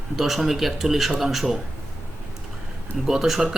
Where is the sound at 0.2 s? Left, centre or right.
Centre.